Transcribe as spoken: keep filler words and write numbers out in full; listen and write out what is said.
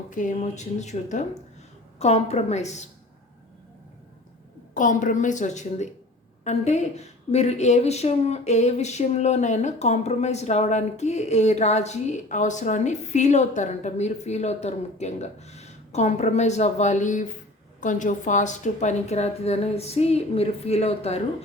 Okay, ఏమొచ్చింది చూద్దాం. Compromise, compromise వచ్చింది. అంటే మీరు ఏ విషయం ఏ విషయంలోనైనా కాంప్రమైజ్ రావడానికి ఏ రాజీ అవసరాన్ని ఫీల్ అవుతారంట. మీరు ఫీల్ అవుతారు ముఖ్యంగా కాంప్రమైజ్ అవ్వాలి, కొంచెం ఫాస్ట్ పనికిరాదు అనేసి మీరు ఫీల్ అవుతారు.